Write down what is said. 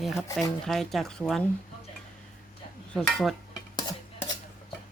นี่ครับแตงไทยจากสวน สดๆ